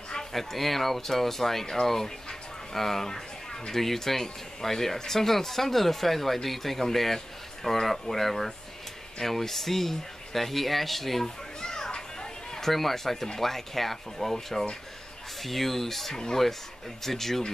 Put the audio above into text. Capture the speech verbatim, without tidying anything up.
At the end, Obito was like, oh, um, do you think, like, something, something to the fact, like, do you think I'm dead, or whatever. And we see that he actually, pretty much like the black half of Obito fused with the Juubi.